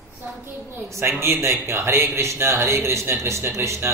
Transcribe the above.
Sankirtana Yajna. Hare Krishna, Hare Krishna, Krishna Krishna.